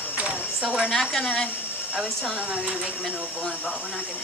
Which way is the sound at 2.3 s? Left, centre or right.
Right.